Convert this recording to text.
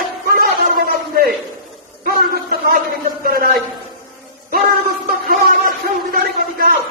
কোন ধর্মগ্রন্থে গরুর গোশত খাওয়াকে নিষেধ করে নাই। গরুর গোশত খাওয়া আমার সাংবিধানিক অধিকার।